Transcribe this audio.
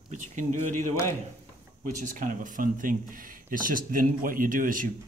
But you can do it either way, which is kind of a fun thing. It's just then what you do is you